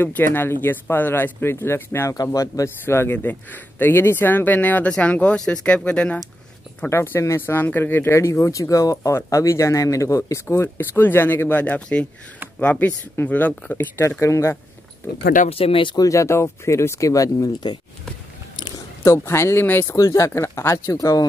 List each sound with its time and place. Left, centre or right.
0.0 s speech: left
2.3 s speech: left
2.8 s speech: left
6.9 s speech: left
10.5 s speech: left
15.7 s speech: left
16.0 s speech: left
19.0 s speech: left
20.0 s speech: left